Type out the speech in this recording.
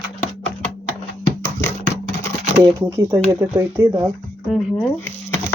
Ти як Нікіта їде, то й ти, да? Угу.